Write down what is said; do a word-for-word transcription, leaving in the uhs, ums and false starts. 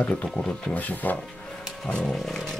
るところって言いましょうか、あの。